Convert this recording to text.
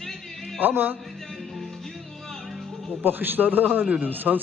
Ama o bakışlara ölüm.